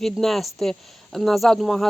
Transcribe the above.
Віднести назад в магазин.